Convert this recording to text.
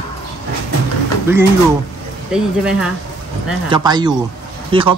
ได้ยินอยู่ ได้ยินใช่ไหมคะนะคะ จะไปอยู่ที่เขา